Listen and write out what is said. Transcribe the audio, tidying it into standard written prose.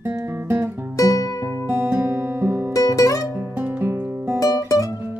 (no speech)